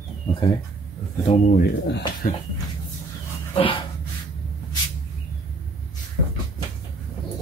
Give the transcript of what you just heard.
Okay? But don't move it.